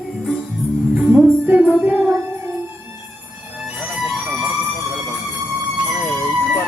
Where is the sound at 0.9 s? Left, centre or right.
Right.